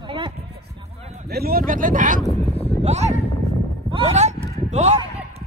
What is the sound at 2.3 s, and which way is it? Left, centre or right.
Speech, centre.